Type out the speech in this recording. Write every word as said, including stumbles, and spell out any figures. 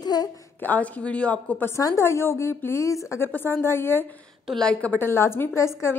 है कि आज की वीडियो आपको पसंद आई होगी। प्लीज़ अगर पसंद आई है तो लाइक का बटन लाजमी प्रेस कर।